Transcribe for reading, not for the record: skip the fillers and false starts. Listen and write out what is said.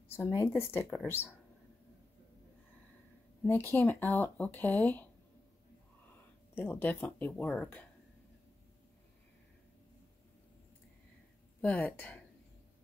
So I made the stickers, and they came out okay. They'll definitely work. But